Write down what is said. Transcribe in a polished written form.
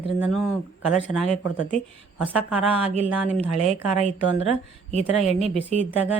ಇದರಿಂದನೂ colour ಚೆನ್ನಾಗೇ ಕೊಡ್ತೈತಿ. ಹೊಸ ಖಾರ ಆಗಿಲ್ಲ, ನಿಮ್ದು ಹಳೇ ಖಾರ ಇತ್ತು ಅಂದ್ರೆ ಈ ಥರ ಎಣ್ಣೆ ಬಿಸಿ ಇದ್ದಾಗ.